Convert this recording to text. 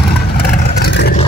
(no speech)